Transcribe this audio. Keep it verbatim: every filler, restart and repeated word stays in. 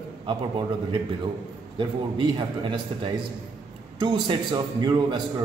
upper border of the rib below. Therefore, we have to anesthetize two sets of neurovascular.